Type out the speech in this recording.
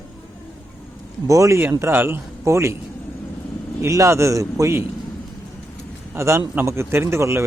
போலி என்றால் போலி, இல்லாதது, பொய். அதான் நமக்கு தெரிந்து கொள்ள.